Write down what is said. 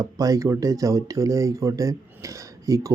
കപ്പായിക്കോട്ടെ, ചവറ്റുകൊല ആയിക്കോട്ടെ, ഈ.